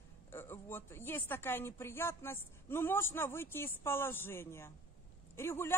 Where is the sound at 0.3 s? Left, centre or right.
Centre.